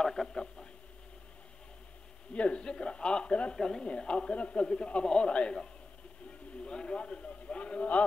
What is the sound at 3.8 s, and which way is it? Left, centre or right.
A man's voice, left.